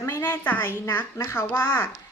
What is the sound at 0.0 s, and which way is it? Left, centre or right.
A child's voice, left.